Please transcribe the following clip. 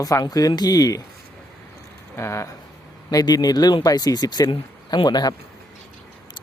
ฝังพื้นที่ ในดินนี่ลึกลงไป 40 เซนทั้งหมดนะครับ